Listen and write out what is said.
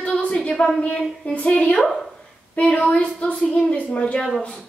Todos se llevan bien. ¿En serio? Pero estos siguen desmayados.